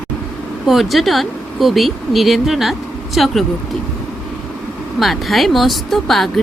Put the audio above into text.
পর্যটন কবি নীরেন্দ্রনাথ চক্রবর্তী। মাথায় মস্ত পাগড়ি।